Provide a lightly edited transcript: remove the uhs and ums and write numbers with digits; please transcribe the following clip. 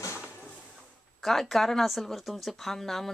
काय कारण असेल बरं तुमचे फॉर्म नाम?